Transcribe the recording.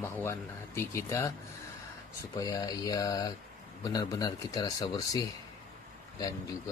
Kemahuan hati kita supaya ia benar-benar kita rasa bersih dan juga.